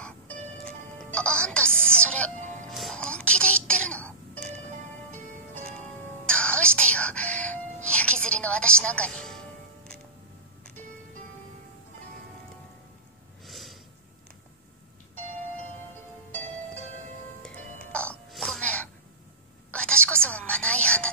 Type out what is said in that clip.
あんたそれ本気で言ってるの？どうしてよ、雪吊りの私なんかに。あ、ごめん。私こそマナー違反だ。